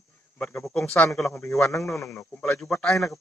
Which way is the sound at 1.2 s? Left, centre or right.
Left.